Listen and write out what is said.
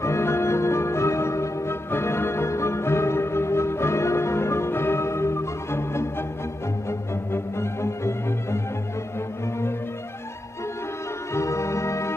(no speech)